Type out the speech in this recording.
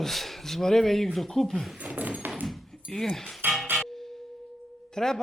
Зварив я їх докупи і треба.